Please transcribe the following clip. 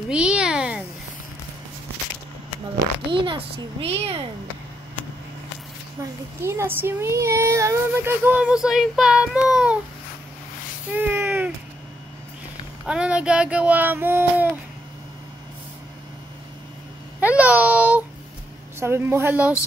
Rian. Malaki na si Rian. Malaki na si Rian. Ano nagagawa mo sa iyong paa mo? Ano nagagawa mo? Hello! Sabi mo hello.